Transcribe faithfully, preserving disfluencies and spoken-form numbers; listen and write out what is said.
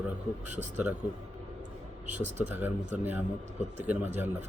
রাখুক, সুস্থ রাখুক। সুস্থ থাকার মতো নিয়ামত প্রত্যেকের মাঝে আল্লাহ।